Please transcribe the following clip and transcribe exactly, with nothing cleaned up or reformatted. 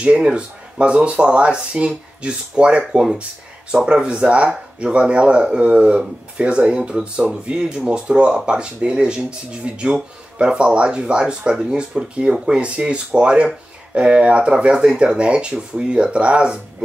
Gêneros, mas vamos falar sim de Escória Comics. Só para avisar, Giovanella uh, fez aí a introdução do vídeo, mostrou a parte dele, a gente se dividiu para falar de vários quadrinhos, porque eu conheci a Escória é, através da internet, eu fui atrás,